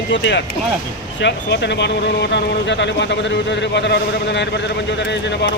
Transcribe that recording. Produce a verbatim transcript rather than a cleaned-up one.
પંચોતેર, સોતેર, બાણું, અઠાણું, અઠાણું, છેતાલીસ, પાંચ, પંદર, ચોત્રીસ, પાંત્રીસ, પંદર, સાઠ, પંચોતેર, પંચોતેર, એંસી, બાણું.